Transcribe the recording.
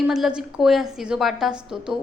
मधला जी कोय असते, जो बाटा असतो तो.